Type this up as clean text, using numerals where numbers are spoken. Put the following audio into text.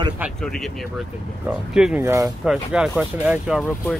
To Petco to get me a birthday gift. Oh, excuse me, guys. I got a question to ask y'all real quick.